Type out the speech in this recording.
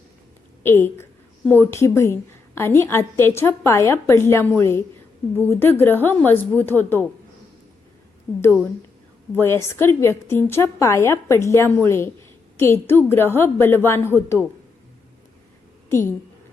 1. मोठी बहीण आणि आत्याच्या पाया पडल्यामुळे बुध ग्रह मजबूत होतो. 2. वयस्कर व्यक्तींच्या पाया पडल्यामुळे केतू ग्रह बलवान होतो. 3.